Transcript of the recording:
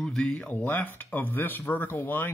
The left of this vertical line.